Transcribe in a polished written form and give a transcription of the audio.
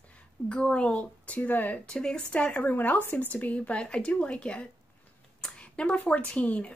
girl to the extent everyone else seems to be, but I do like it. Number 14,